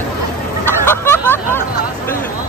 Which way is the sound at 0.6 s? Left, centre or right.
Centre.